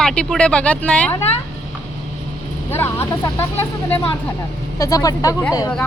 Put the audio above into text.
पाठी पुढे बघत नाही. हा ना, जर आता सटकला असतं तर लय मार खाणार. त्याचा पट्टा कुठे आहे? बघा.